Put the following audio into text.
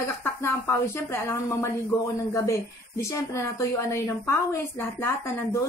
Nagaktak na ang pawis. Syempre, alangan mamaligo ako ng gabi. Di syempre, natuyuan na yun ng pawis. Lahat-lahat na nandoon.